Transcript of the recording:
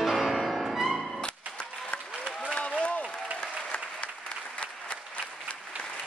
Bravo!